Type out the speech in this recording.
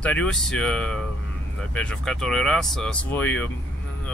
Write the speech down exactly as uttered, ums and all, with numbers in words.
Повторюсь, опять же, в который раз, свой.